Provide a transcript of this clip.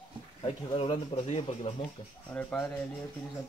Hay que estar orando por así porque las moscas. Para el Padre, el Hijo y el Espíritu Santo.